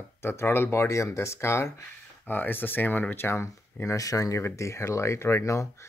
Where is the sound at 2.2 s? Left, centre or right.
Left.